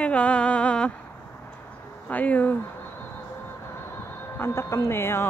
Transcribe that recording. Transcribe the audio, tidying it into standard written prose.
아유, 안타깝네요.